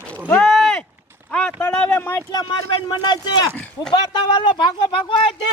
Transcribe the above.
ઓય, આ તળાવે માટલા મારવાની મનાય છે. ઊભા થા વાલો, ભાગો ભાગો અહીંથી.